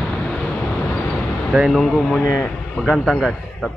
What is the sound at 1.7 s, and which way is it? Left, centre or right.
A man's voice, centre.